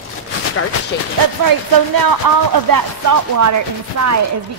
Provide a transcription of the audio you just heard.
Start shaking. That's right. So now all of that salt water inside is